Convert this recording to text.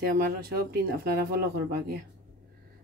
আমার সব দিন আপনারা ফলো করবা গিয়া।